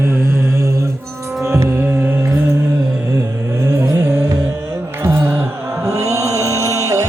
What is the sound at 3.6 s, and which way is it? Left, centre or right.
Music, right.